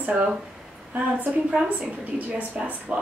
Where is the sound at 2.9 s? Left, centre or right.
Right.